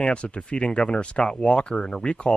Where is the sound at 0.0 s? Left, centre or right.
Left.